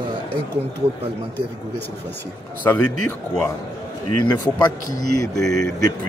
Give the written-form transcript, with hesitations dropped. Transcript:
Un contrôle parlementaire rigoureux cette fois-ci. Ça veut dire quoi? Il ne faut pas qu'il y ait des députés.